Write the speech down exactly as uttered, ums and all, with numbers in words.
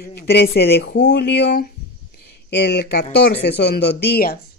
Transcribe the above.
trece de julio, el catorce son dos días.